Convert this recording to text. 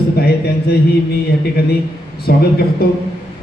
आहे, त्यांचंही मी या ठिकाणी स्वागत करतो.